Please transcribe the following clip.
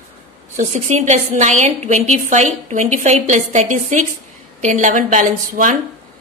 So 16 plus 9, 25, 25 plus 36, 10, 11, balance 1.